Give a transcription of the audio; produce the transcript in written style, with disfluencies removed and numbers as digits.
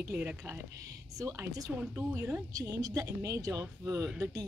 ले रखा है। So I just want to change the image of the tea.